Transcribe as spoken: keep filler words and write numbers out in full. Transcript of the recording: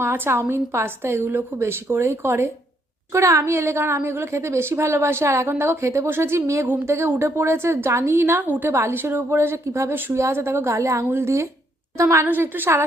মা chowmein, pasta এগুলো খুব বেশি করেই করে করে আমি এলে, কারণ আমি এগুলো খেতে বেশি ভালোবাসি। আর এখন দেখো খেতে বসেছি, মেয়ে ঘুম থেকে উঠে পড়েছে, জানি না উঠে বালিশের উপরে এসে কীভাবে শুয়ে আছে, দেখো গালে আঙুল দিয়ে। তো মানুষ একটু সারা।